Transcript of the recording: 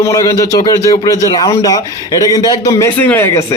মনে করেন যে চোখের যে উপরে যে রাউন্ডটা, এটা কিন্তু একদম মেসিং হয়ে গেছে।